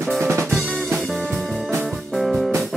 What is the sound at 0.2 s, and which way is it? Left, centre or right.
Drum kit, right.